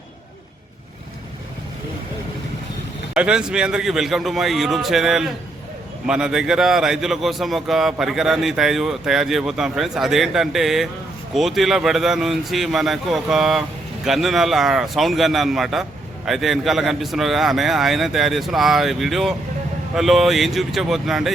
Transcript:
Hi friends, మీ అందరికీ welcome to my YouTube channel. మన దగ్గర రైతుల కోసం ఒక పరికరాన్ని తయారు చేయబోతాం ఫ్రెండ్స్. అదేంటంటే కోతిల బెడద నుంచి మనకు ఒక gun, sound gun అనమాట. అయితే వెనకాల కనిపిస్తున్నారు కదా, ఆయన తయారు చేస్తున్నారు. ఆ వీడియోలో ఏం చూపించబోతున్నా అంటే